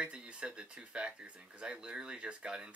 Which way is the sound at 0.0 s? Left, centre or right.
Centre.